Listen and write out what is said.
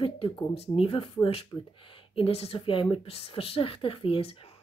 Toekoms, nuwe voorspoed. En dis asof jy moet versigtig wees.